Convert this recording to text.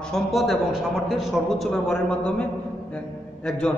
সম্পদ এবং সামর্থ্যের সর্বোচ্চ ব্যবহারের মাধ্যমে একজন।